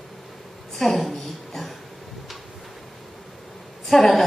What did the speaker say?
사람이 있다. 살아가.